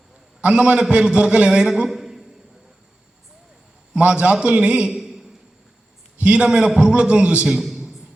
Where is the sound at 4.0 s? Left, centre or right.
Right.